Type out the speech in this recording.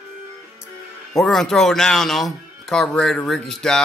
We're going to throw it down though, carburetor Ricky style.